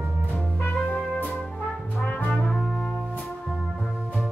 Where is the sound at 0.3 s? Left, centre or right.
Left.